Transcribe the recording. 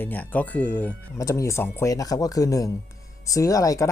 เนี่ยก็คือมันจะมีอยู่2 quest นะครับ ก็คือ 1 ซื้ออะไรก็